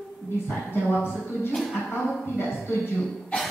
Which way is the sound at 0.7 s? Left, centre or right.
Left.